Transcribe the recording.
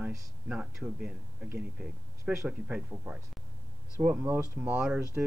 Nice not to have been a guinea pig, especially if you paid full price. So what most modders do